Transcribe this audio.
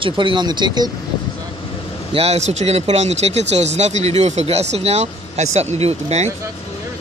You're putting on the ticket? Yeah, that's what you're going to put on the ticket. So it's nothing to do with Aggressive now. Has something to do with the bank.